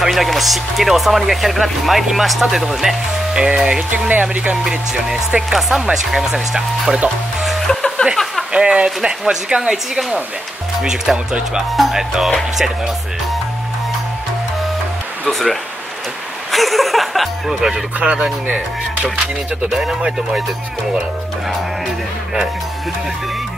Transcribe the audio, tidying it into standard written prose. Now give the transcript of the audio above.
髪の毛も湿気で収まりが効かなくなってまいりましたというところでね、結局ね、アメリカンビレッジではね、ステッカー3枚しか買いませんでした。これとで、もう時間が1時間後なので、ミュージックタウン音市場、行きたいと思います。どうする？これからちょっと体にね、直帰にちょっとダイナマイト巻いて突っ込もうかなと思って。はい。